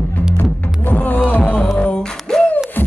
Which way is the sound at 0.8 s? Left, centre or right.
Left.